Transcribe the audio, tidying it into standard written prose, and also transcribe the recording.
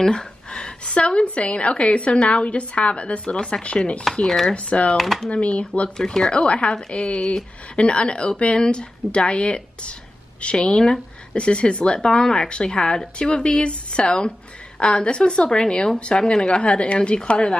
So insane. Okay, so now we just have this little section here. So let me look through here. Oh, I have an unopened Diet Shane. This is his lip balm. I actually had two of these. So this one's still brand new. So I'm gonna go ahead and declutter that.